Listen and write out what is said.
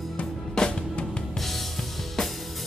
(no speech)